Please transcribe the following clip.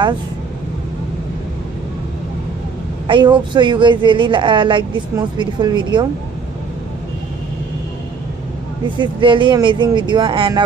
I hope so you guys really like this most beautiful video. This is really amazing video and a